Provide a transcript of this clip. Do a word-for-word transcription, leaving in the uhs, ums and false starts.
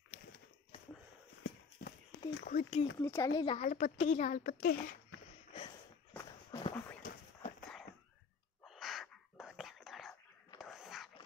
देखो इतने सारे लाल पत्ते ही लाल पत्ते हैं।